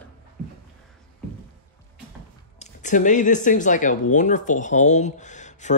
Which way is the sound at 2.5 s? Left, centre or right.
Left.